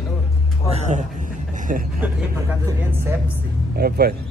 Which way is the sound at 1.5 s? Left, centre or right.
Right.